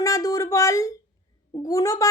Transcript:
দুর্বল, গুণবান।